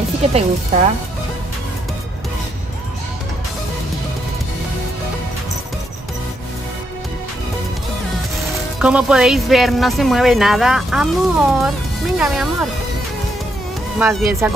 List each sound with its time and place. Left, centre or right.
0.3 s speech: right
8.7 s speech: centre
13.9 s speech: centre